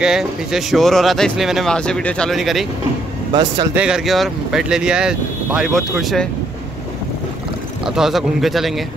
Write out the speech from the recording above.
पीछे शोर हो रहा था इसलिए मैंने वहाँ से वीडियो चालू नहीं करी। बस चलते हैं घर के और बैठ ले लिया है, भाई बहुत खुश है। अब थोड़ा सा घूम के चलेंगे।